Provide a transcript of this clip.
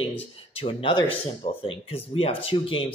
To another simple thing, because we have two games.